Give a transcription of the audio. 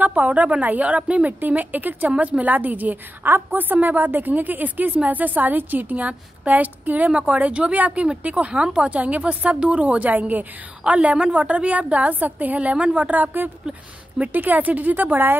Powder बनाइए और अपनी मिट्टी में एक एक चम्मच मिला दीजिए। आप कुछ समय बाद देखेंगे कि इसकी स्मेल से सारी चींटियां, पेस्ट, कीड़े मकोड़े जो भी आपकी मिट्टी को हार्म पहुंचाएंगे वो सब दूर हो जाएंगे। और लेमन वाटर भी आप डाल सकते हैं। लेमन वाटर आपके मिट्टी की एसिडिटी तो बढ़ाएगा।